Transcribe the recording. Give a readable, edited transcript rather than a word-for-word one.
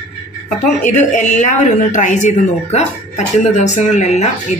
അപ്പം ഇത് എല്ലാവരും ഒന്ന് ട്രൈ ചെയ്ത് നോക്കുക. പറ്റുന്ന ദിവസങ്ങളിലെല്ലാം.